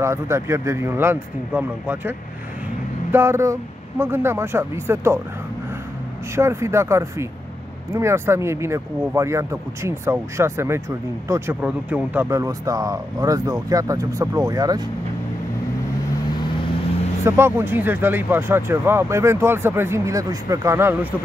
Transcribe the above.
Atâtea pierderi în lanț din toamnă încoace. Dar mă gândeam așa, visător. Și ar fi dacă ar fi. Nu mi-ar sta mie bine cu o variantă cu 5 sau 6 meciuri din tot ce produc eu în tabelul ăsta răs de ochiat, a început să plouă iarăși. Să bag un 50 de lei pe așa ceva, eventual să prezint biletul și pe canal, nu știu.